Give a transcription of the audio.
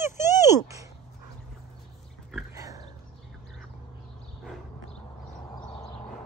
Do you think?